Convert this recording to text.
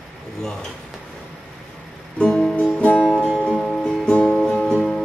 Love.